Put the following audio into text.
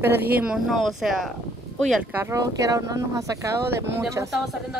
Pero dijimos, no, o sea, uy, el carro quiera o no nos ha sacado de muchas. Hemos estado saliendo.